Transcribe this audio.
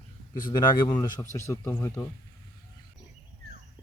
কিছুদিন আগে বুনলে সবচেয়ে উত্তম হইতো।